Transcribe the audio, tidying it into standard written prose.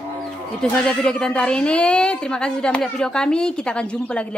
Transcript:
Itu saja video kita untuk hari ini. Terima kasih sudah melihat video kami. Kita akan jumpa lagi.